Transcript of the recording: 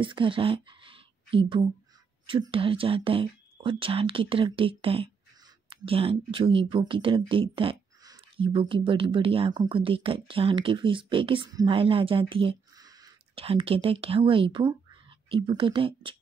कर रहा है। ईबो जो डर जाता है और जान की तरफ देखता है। जान जो ईबो की तरफ देखता है, ईबो की बड़ी बड़ी आंखों को देखकर जान के फेस पे एक स्माइल आ जाती है। जान कहता है क्या हुआ ईबो? ईबो कहता है।